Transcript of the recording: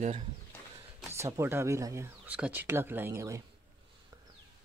इधर सपोटा भी लाए, उसका छिटला खिलाएंगे भाई।